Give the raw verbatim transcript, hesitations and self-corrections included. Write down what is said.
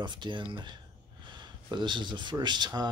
Roughed in, but this is the first time.